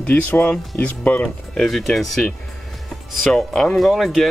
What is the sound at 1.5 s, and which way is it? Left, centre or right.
Speech, centre.